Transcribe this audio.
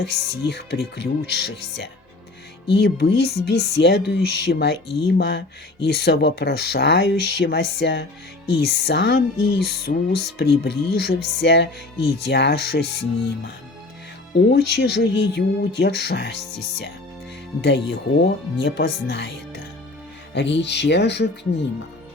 Сих приключшихся. И бысть беседующима има и совопрошающимася, и сам Иисус приближився, идяше с нима. Очи же ею держастися, да его не познаета. Рече же к нима.